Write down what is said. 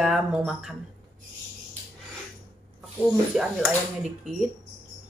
Mau makan. Aku mesti ambil ayamnya dikit.